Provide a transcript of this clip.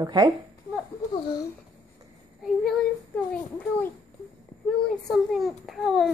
Okay? But Mom, I really, really, really, really something problem.